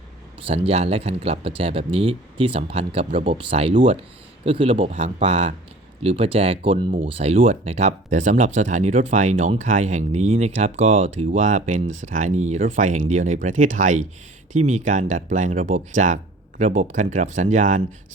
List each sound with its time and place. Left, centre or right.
0.4 s speech: right